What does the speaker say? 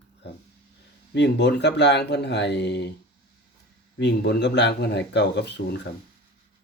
ครับ วิ่งบนกับล่างเพิ่นให้ วิ่งบนกับล่างเพิ่นให้9กับ0ครับ